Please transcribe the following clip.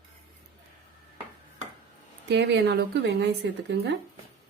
தேவையான அளவுக்கு வெங்காயம் சேர்த்துக்குங்க.